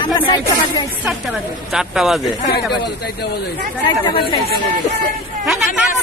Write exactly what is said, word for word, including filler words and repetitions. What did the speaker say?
চারটা বাজে। চারটা বাজে। চারটা বাজে।